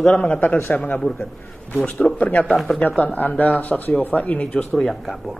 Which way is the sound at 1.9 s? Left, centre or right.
Left.